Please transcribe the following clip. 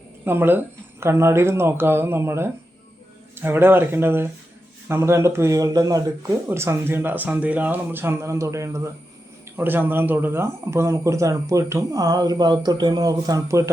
നമ്മൾ കണ്ണാടിയിൽ നോക്കാതെ നമ്മുടെ എവിടെ വരയ്ക്കേണ്ടത്? നമ്മുടെ രണ്ട് പുരികളുടെ നടുക്ക് ഒരു സന്ധിയുണ്ട്. ആ സന്ധിയിലാണ് നമ്മൾ ചന്ദനം തൊടേണ്ടത്. അവിടെ ചന്ദനം തൊടുക. അപ്പോൾ നമുക്കൊരു തണുപ്പ് കിട്ടും. ആ ഒരു ഭാഗത്ത് തൊട്ട് കഴിയുമ്പോൾ നമുക്ക് തണുപ്പ് കിട്ടാൻ.